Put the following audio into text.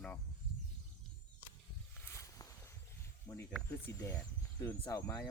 เนาะ มื้อนี้ก็คือสิแดด ตื่นเช้ามา